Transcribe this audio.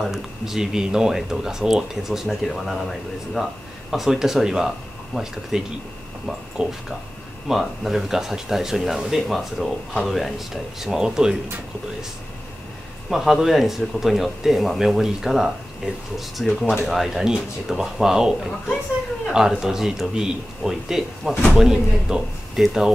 RGB の画素を転送しなければならないのですが、そういった処理は、比較的、高負荷、なるべく避けたい処理なので、それをハードウェアにしてしまおうということです。ハードウェアにすることによって、メモリーから、出力までの間に、バッファーを、R と G と B 置いて、そこに、データを